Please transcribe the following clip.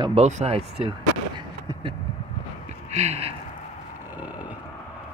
On both sides too.